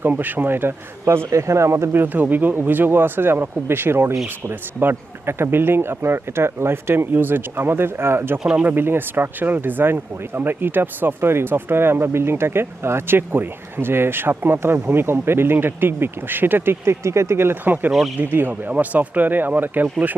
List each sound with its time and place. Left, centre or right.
0.0 s speech: right
1.9 s speech: right
8.4 s speech: centre
8.7 s speech: right